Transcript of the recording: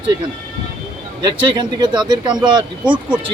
এখানে দেখছে, এখান থেকে তাদেরকে আমরা ডিপোর্ট করছি।